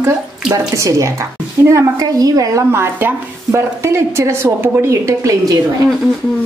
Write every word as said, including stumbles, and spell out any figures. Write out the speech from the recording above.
നമുക്ക് ബർത്ത് ശരിയാക്കാം. ഇനി നമുക്ക് ഈ വെള്ളം മാറ്റാം. ബർത്തിൽ ഇച്ചിരി സോപ്പ് പൊടി ഇട്ട് ക്ലീൻ ചെയ്ത് വരാം.